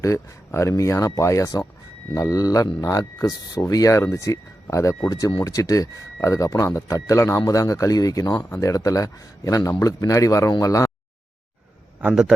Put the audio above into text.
அருமையான பாயாசம் நல்லா நாக்கு சுவையாக இருந்துச்சு. அதை குடித்து முடிச்சுட்டு அதுக்கப்புறம் அந்த தட்டெல்லாம் நாம தாங்க கழுவி வைக்கணும் அந்த இடத்துல. ஏன்னா நம்மளுக்கு பின்னாடி வரவங்கெல்லாம் அந்த.